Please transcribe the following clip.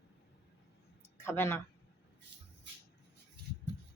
খাবে না।